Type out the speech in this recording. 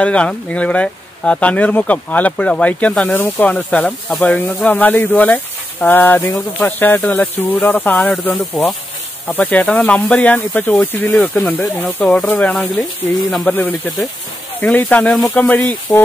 കാണും. നിങ്ങളിവിടെ തണ്ണീർമുക്കം, ആലപ്പുഴ വൈക്കം തണ്ണീർമുക്കമാണ് സ്ഥലം. അപ്പോൾ നിങ്ങൾക്ക് വന്നാൽ ഇതുപോലെ നിങ്ങൾക്ക് ഫ്രഷായിട്ട് നല്ല ചൂടോടെ സാധനം എടുത്തുകൊണ്ട് പോവാം. അപ്പോൾ ചേട്ടന്റെ നമ്പർ ഞാൻ ഇപ്പോൾ ചോദിച്ചതിൽ വെക്കുന്നുണ്ട്. നിങ്ങൾക്ക് ഓർഡർ വേണമെങ്കിൽ ഈ നമ്പറിൽ വിളിച്ചിട്ട് നിങ്ങൾ ഈ തണ്ണീർമുക്കം വഴി.